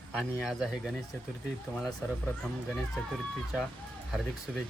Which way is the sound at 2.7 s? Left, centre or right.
Centre.